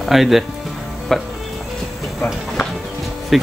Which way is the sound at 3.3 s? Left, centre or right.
Centre.